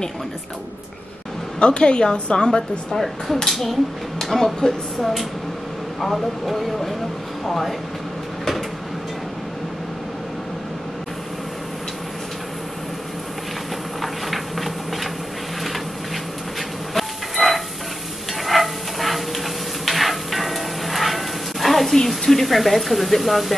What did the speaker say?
It on the stove. Okay, y'all, so I'm about to start cooking. I'm gonna put some olive oil in a pot. I had to use two different bags because the Ziploc bag.